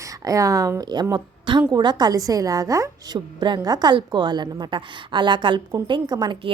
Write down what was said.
మొత్తం కూడా కలిసేలాగా శుభ్రంగా కలుపుకోవాలన్నమాట. అలా కలుపుకుంటే ఇంకా మనకి.